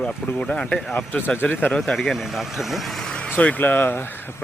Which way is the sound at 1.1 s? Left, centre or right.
Left.